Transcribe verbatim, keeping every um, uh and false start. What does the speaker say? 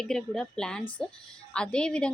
దగ్గర కూడా ప్లాంట్స్ అదే విధంగా.